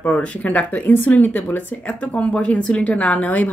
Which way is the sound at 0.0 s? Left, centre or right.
Centre.